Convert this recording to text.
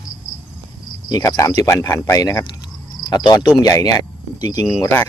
นี่ครับ30 วันผ่านไปนะครับ ตอนตุ้มใหญ่เนี่ยจริงๆราก